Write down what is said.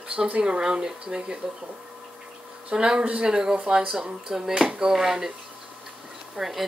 Something around it to make it look cool. So now we're just gonna go find something to make go around it. Alright, and.